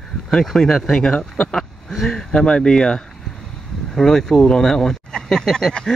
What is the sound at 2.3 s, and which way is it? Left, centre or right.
Speech, centre.